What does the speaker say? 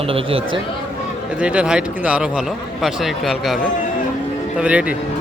বেশি হচ্ছে। এই যে এটার হাইট কিন্তু আরও ভালো, পাশে একটু হালকা হবে, তবে রেডি।